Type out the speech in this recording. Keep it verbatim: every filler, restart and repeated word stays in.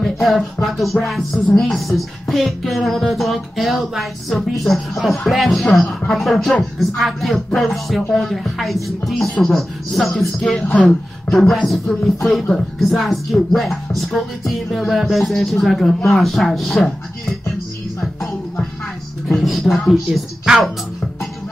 The L like a grass is Reese's. Picking on a dog L like Cereza. I'm a flasher, I'm no joke, cause I get roasted on your heights and diesel. Suckers get hurt. The West Philly flavor, cause I get wet. Scully demon weapons and she's like a marsh shut. I get M Cs like gold, like heights. K Stumpy is out.